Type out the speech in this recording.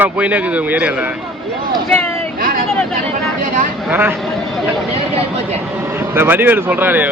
போயினே இருக்குது உங்க ஏரியால. இந்த வடிவேலு சொல்றாரு.